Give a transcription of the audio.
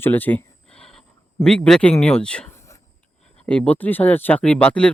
চলেছি। Big breaking news, এই 32,000 চাকরি বাতিলের।